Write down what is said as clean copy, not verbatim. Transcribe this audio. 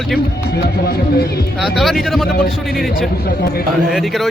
Team, তারা নিজেদের মধ্যে প্রতিশ্রুতি নিয়ে নিচ্ছে। আর এদিকে।